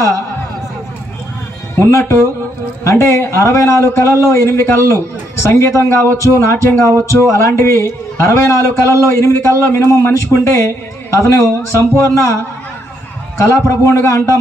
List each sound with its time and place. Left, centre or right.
1.8 s a man's voice: left
13.4 s a man's voice: left